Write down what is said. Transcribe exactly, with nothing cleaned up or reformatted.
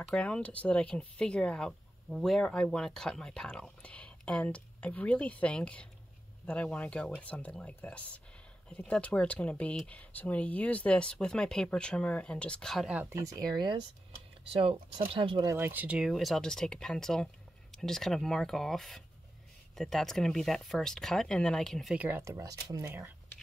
Background so that I can figure out where I want to cut my panel. And I really think that I want to go with something like this. I think that's where it's gonna be. So I'm gonna use this with my paper trimmer and just cut out these areas. So sometimes what I like to do is I'll just take a pencil and just kind of mark off that that's gonna be that first cut, and then I can figure out the rest from there.